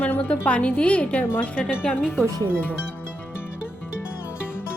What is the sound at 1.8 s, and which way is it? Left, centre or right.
Speech, centre.